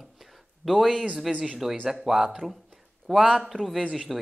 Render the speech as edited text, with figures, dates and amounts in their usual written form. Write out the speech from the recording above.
2 vezes 2 é 4, 4 vezes 2